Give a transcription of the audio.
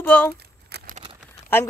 I'm